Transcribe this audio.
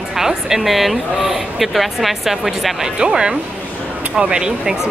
House and then get the rest of my stuff, which is at my dorm already, thanks to